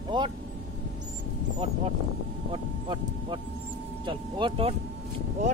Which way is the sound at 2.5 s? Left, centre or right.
Centre.